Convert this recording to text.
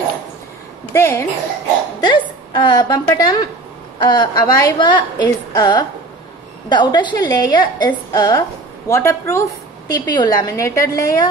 Then this Bambatam Aviva is the outer shell layer is a waterproof TPU laminated layer.